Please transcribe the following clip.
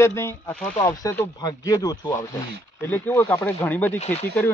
જ નહીં, અથવા તો આવશે તો ભાગ્યે જ ઓછું આવશે. એટલે કેવું હોય કે આપણે ઘણી બધી ખેતી કરી.